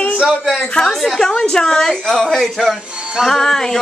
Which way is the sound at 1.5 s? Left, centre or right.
Centre.